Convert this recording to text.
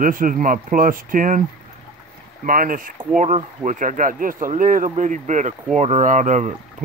This is my plus 10 minus quarter, which I got just a little bitty bit of quarter out of it.